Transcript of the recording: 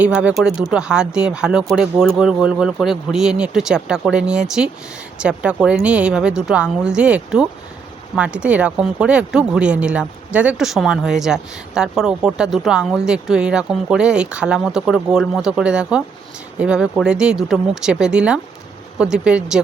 এইভাবে করে দুটো হাত দিয়ে ভালো করে গোল গোল গোল গোল করে ঘুরিয়ে নিয়ে একটু চ্যাপটা করে নিয়েছি। চ্যাপটা করে নিয়ে এইভাবে দুটো আঙুল দিয়ে একটু মাটিতে এরকম করে একটু ঘুরিয়ে নিলাম, যাতে একটু সমান হয়ে যায়। তারপর ওপরটা দুটো আঙুল দিয়ে একটু এইরকম করে এই খালা মতো করে গোল মতো করে দেখো এইভাবে করে দিয়ে দুটো মুখ চেপে দিলাম। প্রদীপের যে।